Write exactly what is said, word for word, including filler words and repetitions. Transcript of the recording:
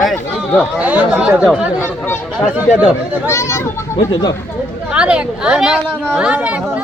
দাও, কাশিটা দাও, কাশিটা দাও, বুঝছো, দাও। আরেক আরেক।